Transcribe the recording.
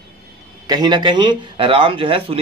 कहीं ना कहीं राम जो है सुनील।